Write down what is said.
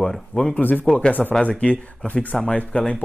Vamos inclusive colocar essa frase aqui para fixar mais, porque ela é importante.